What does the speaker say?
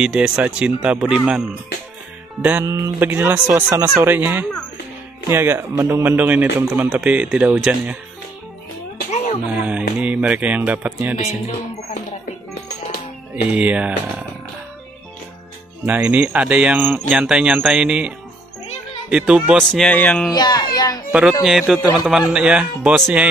Desa Cinta Budiman. Dan beginilah suasana sorenya. Ini agak mendung-mendung ini teman-teman, tapi tidak hujan ya. Nah, ini mereka yang dapatnya di sini. Iya. Nah, ini ada yang nyantai-nyantai ini. Itu bosnya yang perutnya itu teman-teman ya, bosnya.